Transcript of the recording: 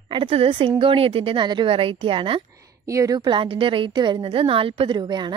അടുത്തത് സിങ്കോണിയത്തിന്റെ നല്ലൊരു വെറൈറ്റിയാണ്. ഈ ഒരു പ്ലാന്റിന്റെ റേറ്റ് വരുന്നത് 40 രൂപയാണ്.